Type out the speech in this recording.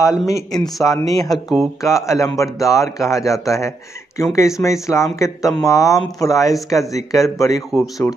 आलमी इंसानी हकूक़ का अलम्बरदार कहा जाता है, क्योंकि इसमें इस्लाम के तमाम फ़राइज़ का ज़िक्र बड़ी खूबसूरती।